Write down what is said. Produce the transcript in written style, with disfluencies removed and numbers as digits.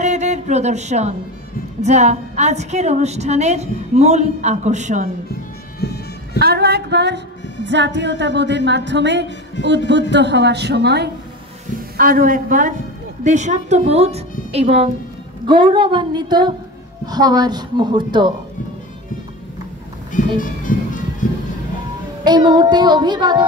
প্যারেডের প্রদর্শন, যা আজকের অনুষ্ঠানের মূল আকর্ষণ। আরও একবার জাতীয়তাবোধের মাধ্যমে উদ্বুদ্ধ হওয়ার সময়, আরও একবার দেশাত্মবোধ এবং গৌরবান্বিত হওয়ার মুহূর্ত। এই মুহূর্তে অভিবাদন।